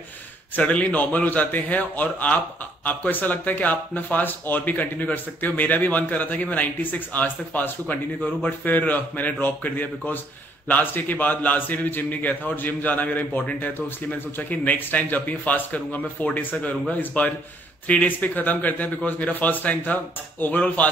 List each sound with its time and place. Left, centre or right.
0.6 s a man's voice: left